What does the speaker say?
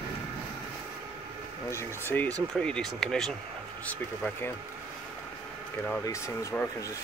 As you can see, it's in pretty decent condition. Put the speaker back in. Get all these things working. There's a